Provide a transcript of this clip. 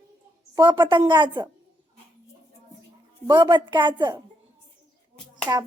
प पतंगाचं, ब बदकाचं.